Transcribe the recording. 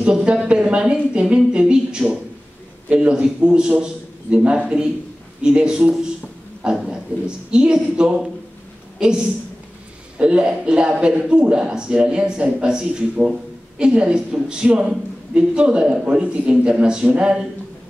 Esto está permanentemente dicho en los discursos de Macri y de sus adláteres. Y esto es la apertura hacia la Alianza del Pacífico, es la destrucción de toda la política internacional.